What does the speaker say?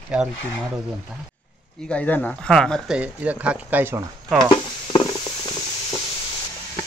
ಯಾವ ರೀತಿ ಮಾಡೋದು ಅಂತ. ಈಗ ಇದನ್ನು ಮತ್ತೆ ಇದಕ್ಕೆ ಹಾಕಿ ಕಾಯಿಸೋಣ.